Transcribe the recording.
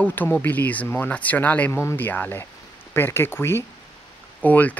Automobilismo nazionale e mondiale, perché qui, oltre